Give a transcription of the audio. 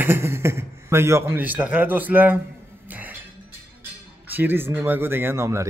Hammaga yoqimli ishtaha, do'stlar. Через не могу degan nomlar.